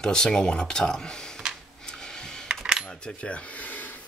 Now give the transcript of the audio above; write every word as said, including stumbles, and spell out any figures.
The single one up top. All right, take care.